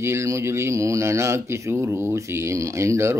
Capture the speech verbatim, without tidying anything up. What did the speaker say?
المجرمون ناكسوا رؤوسهم عند.